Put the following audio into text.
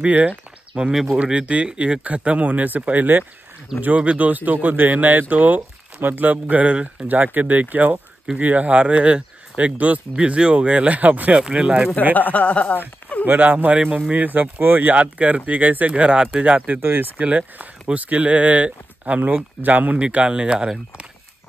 भी है। मम्मी बोल रही थी, ये ख़त्म होने से पहले जो भी दोस्तों को देना है तो मतलब घर जाके दे के आओ, क्योंकि हर एक दोस्त बिजी हो गए है अपने अपने लाइफ में। बट हमारी मम्मी सबको याद करती, कैसे घर आते जाते, तो इसके लिए उसके लिए हम लोग जामुन निकालने जा रहे हैं।